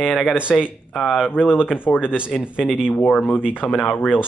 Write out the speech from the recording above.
And I got to say, really looking forward to this Infinity War movie coming out real